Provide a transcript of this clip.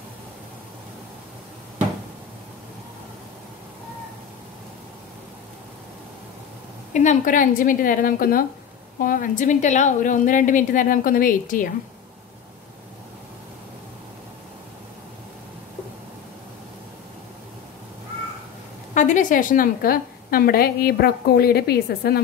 ഇനി നമുക്കൊരു 5 മിനിറ്റ് നേരം നമുക്കൊന്ന്, 5 മിനിറ്റ് അല്ല, ഒരു 1-2 മിനിറ്റ് നേരം നമുക്കൊന്ന് വെയിറ്റ് ചെയ്യാം. അതിനുശേഷം നമുക്ക് നമ്മുടെ ഈ ബ്രൊക്കോളിയുടെ പീസസ്